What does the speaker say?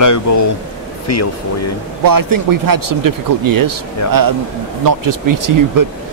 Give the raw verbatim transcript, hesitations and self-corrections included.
Global feel for you? Well, I think we've had some difficult years, Yeah. um, not just B T U, but